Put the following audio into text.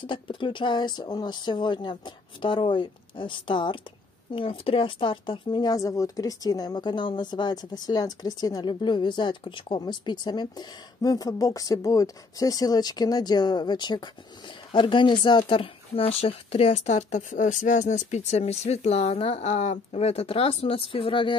Так, подключаюсь. У нас сегодня второй старт в триостартов. Меня зовут Кристина, и мой канал называется Василянц Кристина. Люблю вязать крючком и спицами. В инфобоксе будут все ссылочки на девочек. Организатор наших триостартов связана с спицами Светлана. А в этот раз у нас в феврале.